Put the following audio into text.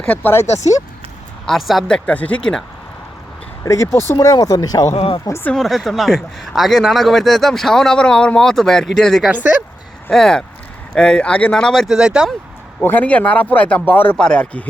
ক্ষেত পাড়াইতাছি আর চাঁদ দেখতাছি, ঠিক কিনা? এটা কি পশ্চিমবঙ্গের মতন নি শাওন? পশ্চিমবঙ্গের তো না। আগে নানা গো বাড়িতে যেতাম, শাওন আবার আমার মামা তো ভাই আর কি ডেলি দিকে আসছে। হ্যাঁ, এই আগে নানা বাড়িতে যাইতাম, ওখানে গিয়ে নাড়া পোড়াইতাম বাওয়ারের পারে আর কি।